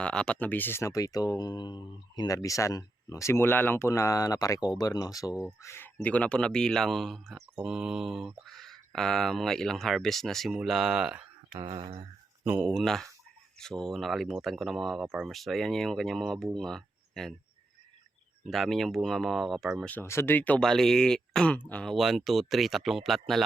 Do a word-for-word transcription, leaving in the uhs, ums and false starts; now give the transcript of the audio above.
Apat na beses na po itong hinarbisan, no? Simula lang po na naparecover, no? So hindi ko na po nabilang kung uh, mga ilang harvest na simula uh, nung una. So nakalimutan ko na mga ka-farmers. So ayan yung kanyang mga bunga. Ayan. Ang dami niyang bunga mga ka-farmers, no? So dito bali uh, one, two, three, tatlong plot na lang.